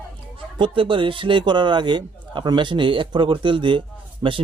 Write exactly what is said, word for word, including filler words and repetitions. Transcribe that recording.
প্রত্যেকবারই সেলাই করার আগে আপনার মেশিনে এক ফোঁটা করে তেল দিয়ে মেশিন।